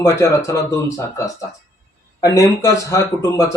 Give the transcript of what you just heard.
कुटुंबाच्या रथाला दोन चाकं असतात आणि नेमकाच हा कुटुंबाचा.